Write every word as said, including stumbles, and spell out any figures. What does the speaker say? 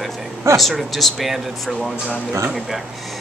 I think. They sort of disbanded for a long time. They're Uh-huh. coming back.